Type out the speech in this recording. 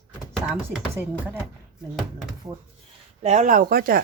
30 เซนก็ได้1 ฟุต แล้วเราก็จะ